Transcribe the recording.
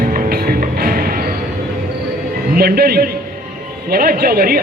मंडळी, स्वराज्यावरी.